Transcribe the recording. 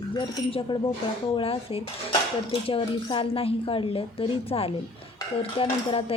जर तुमच्याकडे भोपळा कवळा असेल तर त्याच्यावरली साल नाही काढलं तरी चालेल. तर त्यानंतर आता.